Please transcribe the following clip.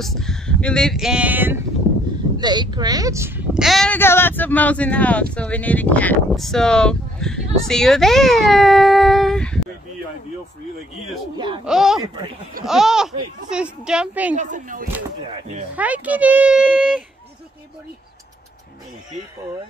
We live in the acreage and we got lots of mouse in the house, so we need a cat. So see you there. Be ideal for you. Like he just Oh, this is jumping. Yeah. Hi, kitty. It's okay, buddy. People, eh?